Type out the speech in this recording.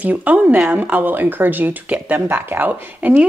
If you own them, I will encourage you to get them back out and use